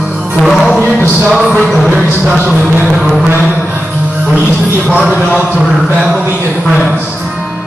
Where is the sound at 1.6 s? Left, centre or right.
Centre.